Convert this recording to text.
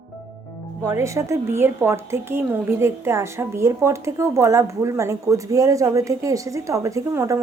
বরের সাথে বিয়ের পর থেকেই মুভি দেখতে আসা, বিয়ের পর থেকেও বলা ভুল, মানে কোচবিহারে যবে থেকে এসেছি তবে থেকে মোটামুটি।